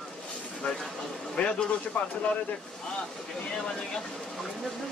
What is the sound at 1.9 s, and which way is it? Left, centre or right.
Speech, left.